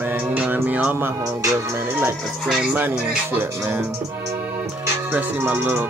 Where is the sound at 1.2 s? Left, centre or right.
Right.